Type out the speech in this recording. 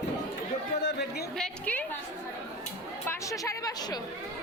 ভেটকি 500, 550।